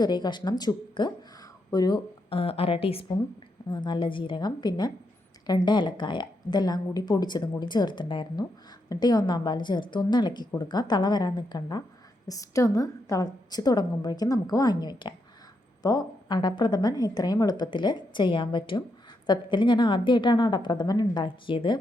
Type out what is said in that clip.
ചെറിയ കഷ്ണം ചുക്ക്, ഒരു അര ടീസ്പൂൺ നല്ല ജീരകം, പിന്നെ 2 ഏലക്കായ, ഇതെല്ലാം കൂടി പൊടിച്ചതും കൂടി ചേർത്തിട്ടുണ്ടായിരുന്നു. എന്നിട്ട് ഈ ഒന്നാം പാൽ ചേർത്ത് ഒന്ന് ഇളക്കി കൊടുക്കുക. തള വരാൻ നിൽക്കണ്ട, ജസ്റ്റ് ഒന്ന് തിളച്ച് തുടങ്ങുമ്പോഴേക്കും നമുക്ക് വാങ്ങി വയ്ക്കാം. അപ്പോൾ അടപ്രഥമൻ ഇത്രയും എളുപ്പത്തിൽ ചെയ്യാൻ പറ്റും. സത്യത്തിൽ ഞാൻ ആദ്യമായിട്ടാണ് അടപ്രഥമൻ ഉണ്ടാക്കിയത്.